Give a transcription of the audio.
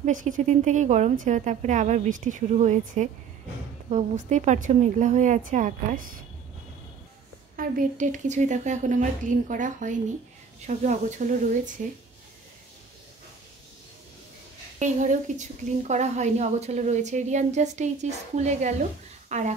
বেশ কিছুদিন থেকেই গরম ছিল, তারপরে আবার বৃষ্টি শুরু হয়েছে, তো বুঝতেই পারছো মেঘলা হয়ে আছে আকাশ। আর বেড টেড কিছুই দেখো এখন আমার ক্লিন করা হয়নি, সবই অগোছালো রয়েছে। এই ঘরেও কিছু ক্লিন করা হয়নি, অগোছালো রয়েছে। রিয়ান জাস্ট এই যে স্কুলে গেল, আর।